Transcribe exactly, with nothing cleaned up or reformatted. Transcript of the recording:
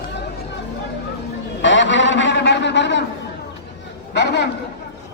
বাড়বেন, বাড়বেন, বাড়বেন।